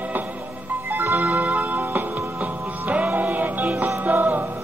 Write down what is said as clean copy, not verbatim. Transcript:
I sve je isto.